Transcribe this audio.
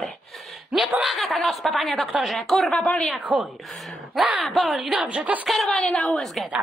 Nie pomaga ta nospa, panie doktorze, kurwa boli jak chuj. A, boli, dobrze, to skierowanie na USG dam.